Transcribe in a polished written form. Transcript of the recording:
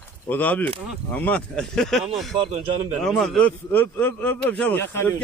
O daha büyük. Aman. Aman pardon canım benim. Aman öp öp öp öp öp çabuk. Öp.